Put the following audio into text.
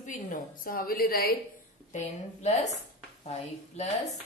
No. So how will you write? 10 plus 5 plus.